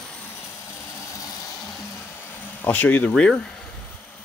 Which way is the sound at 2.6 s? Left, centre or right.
Left.